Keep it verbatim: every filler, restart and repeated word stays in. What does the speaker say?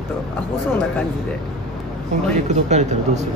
とアホそうな感じで。本気で口説かれたらどうする？